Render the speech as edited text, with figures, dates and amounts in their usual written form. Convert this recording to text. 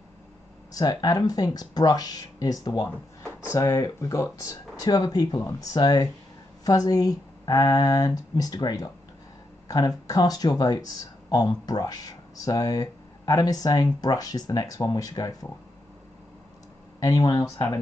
So Adam thinks brush is the one. So we've got two other people on. So Fuzzy and Mr. Greydot. Kind of cast your votes on brush. So Adam is saying brush is the next one we should go for. Anyone else have any?